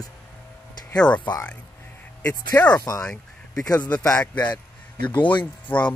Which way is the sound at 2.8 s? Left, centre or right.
Left.